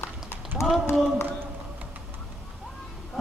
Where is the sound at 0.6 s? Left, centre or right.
Left.